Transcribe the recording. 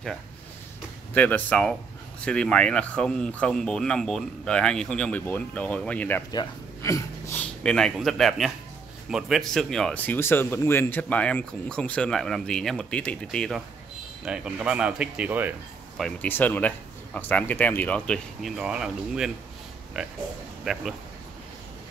TL6, series máy là 00454, đời 2014, đầu hồi các bác nhìn đẹp chưa? Bên này cũng rất đẹp nhé. Một vết xước nhỏ xíu sơn vẫn nguyên chất bà em cũng không sơn lại mà làm gì nhé, một tí tị tí ti thôi. Đấy, còn các bác nào thích thì có thể phải một tí sơn vào đây hoặc dán cái tem gì đó tùy, nhưng đó là đúng nguyên. Đấy, đẹp luôn.